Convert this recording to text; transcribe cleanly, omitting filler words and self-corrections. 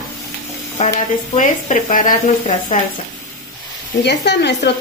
Para después preparar nuestra salsa. Ya está nuestro